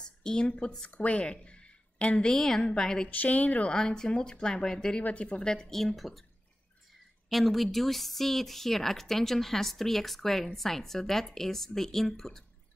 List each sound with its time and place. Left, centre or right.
0.0 s a woman's voice: centre
2.3 s speech: centre
3.1 s speech: left
3.7 s speech: centre
7.2 s speech: centre